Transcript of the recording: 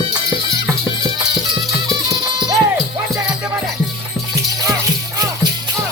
ஏய், கொஞ்சம் கட்டு.